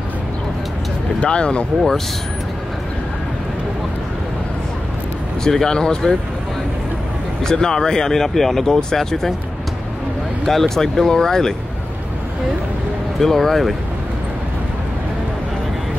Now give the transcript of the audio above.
The guy on the horse. You see the guy on the horse, babe? He said, no, right here. I mean up here on the gold statue thing. Guy looks like Bill O'Reilly. Who? Bill O'Reilly.